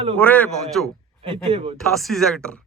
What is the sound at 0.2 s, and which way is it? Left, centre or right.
Speech, centre.